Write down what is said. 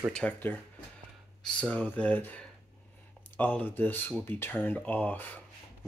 Protector so that all of this will be turned off.